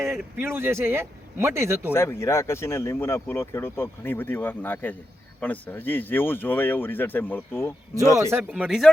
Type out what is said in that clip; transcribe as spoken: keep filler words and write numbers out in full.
પીળું જે છે એ મટી જતું હોય. સાહેબ, હીરા કસીને લીંબુના ફૂલો ખેડૂતો ઘણી બધી વાર નાખે છે, પણ હજી જેવું જોવે એવું રિઝલ્ટ સાહેબ મળતું નથી. જો સાહેબ, રિઝલ્ટ.